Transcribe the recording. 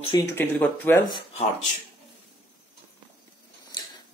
3 into 10 to the power 12 hertz.